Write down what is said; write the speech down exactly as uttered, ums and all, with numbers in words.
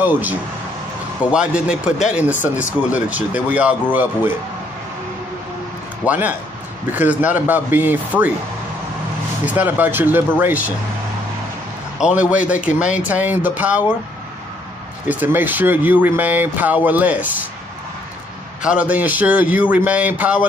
Told you. But why didn't they put that in the Sunday school literature that we all grew up with? Why not? Because it's not about being free. It's not about your liberation. Only way they can maintain the power is to make sure you remain powerless. How do they ensure you remain powerless?